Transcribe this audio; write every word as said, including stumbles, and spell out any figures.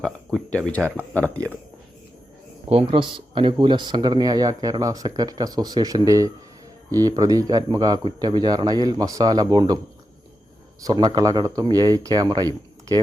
കുറ്റവിചാരണ നടത്തിയത്. കോൺഗ്രസ് അനുകൂല സംഘടനയായ കേരള സെക്രട്ടേറിയറ്റ് അസോസിയേഷന്റെ ഈ പ്രതീകാത്മക കുറ്റവിചാരണയിൽ മസാല ബോണ്ടും സ്വർണ്ണക്കള്ളക്കടത്തും എ I ക്യാമറയും കെ.